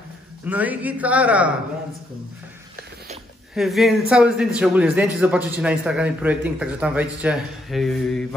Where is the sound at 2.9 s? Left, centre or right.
Centre.